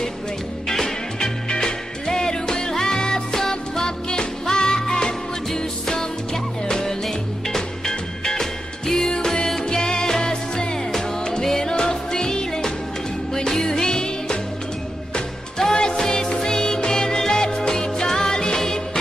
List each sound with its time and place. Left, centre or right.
0.7 s music: centre
15.5 s music: left